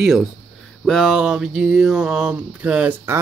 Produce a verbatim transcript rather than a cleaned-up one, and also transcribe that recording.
Videos? Well, um, you know, um, because I.